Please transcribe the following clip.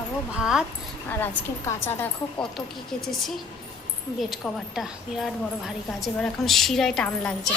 ভাত আর আজকে কাঁচা দেখো কত কি কেচেছি, বেড কভারটা বিরাট বড় ভারী কাজ। এবার এখন শিরায় টান লাগছে।